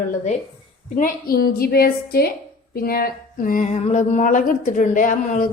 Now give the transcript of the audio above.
ഉള്ളത്. പിന്നെ ഇഞ്ചി പേസ്റ്റ്, പിന്നെ നമ്മൾ മുളക് എടുത്തിട്ടുണ്ട്. ആ മുളക്.